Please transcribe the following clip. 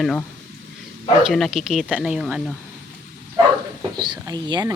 Ano, medyo nakikita na yung ano. So, ayan.